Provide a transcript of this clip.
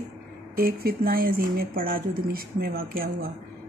एक फितना अज़ीम में पड़ा जो दमिश्क में वाक़ हुआ।